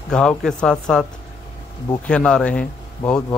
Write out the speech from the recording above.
घाव के साथ साथ भूखे ना रहें। बहुत बहुत।